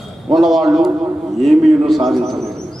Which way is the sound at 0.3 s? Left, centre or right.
Centre.